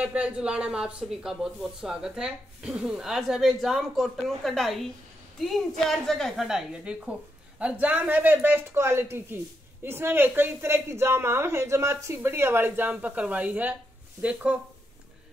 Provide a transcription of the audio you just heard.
अप्रैल जुलाना में आप सभी का बहुत बहुत स्वागत है। आज है जाम कॉटन कढ़ाई, 3-4 जगह कढ़ाई है देखो, और जाम है वे बेस्ट क्वालिटी की। इसमें वे कई तरह की जाम आम है, जमा अच्छी बढ़िया वाली जाम पकड़वाई है देखो।